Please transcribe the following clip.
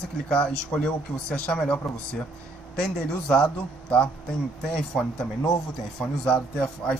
Clicar e escolher o que você achar melhor para você. Tem dele usado, tá? Tem iPhone também novo, tem iPhone usado, tem